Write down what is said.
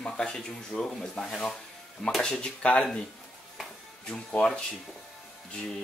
Uma caixa de um jogo, mas na real é uma caixa de carne de um corte de.